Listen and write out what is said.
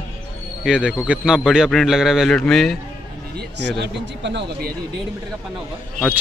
ये देखो कितना बढ़िया प्रिंट लग रहा है वेलवेट में। ये 60 इंची पन्ना होगा भैया जी, 1.5 मीटर का पन्ना होगा।